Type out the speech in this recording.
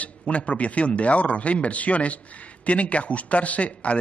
Una expropiación de ahorros e inversiones tienen que ajustarse a